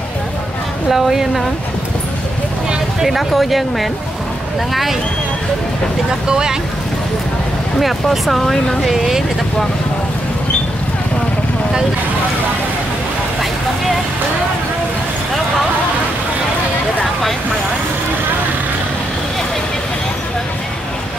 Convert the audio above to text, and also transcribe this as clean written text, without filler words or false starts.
លយណាទីដោះគោយើងមែន ហ្នឹងហើយទីដោះគោឯង មានអពណ៌សឯណា ទេទីតពណ៌ក្រហមទៅណាបាច់បងគេទៅបងគេដាក់ខ្មៅខ្មៅហើយ។